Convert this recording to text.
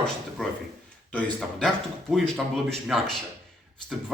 Профіль. Тобто там дехто купує, що там було більш м'якше. В Степ.